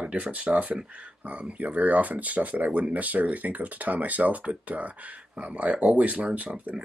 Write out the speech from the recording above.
Of different stuff, and very often it's stuff that I wouldn't necessarily think of to tie myself, but I always learn something.